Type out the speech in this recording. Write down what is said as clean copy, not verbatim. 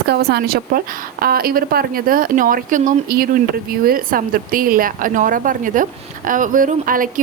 അവസാനിച്ചപ്പോൾ ഇവർ പറഞ്ഞത് നോറയ്ക്കൊന്നും ഈ ഒരു ഇന്റർവ്യൂവിൽ സംതൃപ്തിയില്ല. നോറ പറഞ്ഞത് വെറും അലക്കി.